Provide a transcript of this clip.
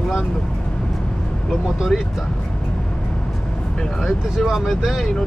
Jugando. Los motoristas. Mira, este se va a meter y no.